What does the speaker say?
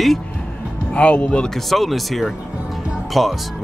Oh, well, the consultant is here. Pause.